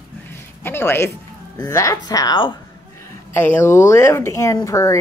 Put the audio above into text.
Anyways, that's how a lived-in prairie